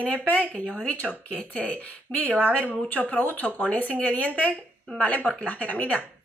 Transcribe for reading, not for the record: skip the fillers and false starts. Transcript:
Que ya os he dicho que este vídeo va a haber muchos productos con ese ingrediente, ¿vale? Porque la ceramida